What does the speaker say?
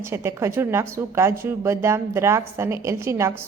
છે તે ખજૂર નાખશું, કાજુ, બદામ, દ્રાક્ષ અને એલચી નાખશું.